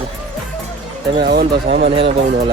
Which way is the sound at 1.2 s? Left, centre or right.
Right.